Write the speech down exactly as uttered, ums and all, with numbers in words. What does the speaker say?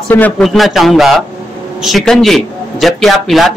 आपसे मैं पूछना चाहूंगा, शिकंजी जबकि आप पिलाते।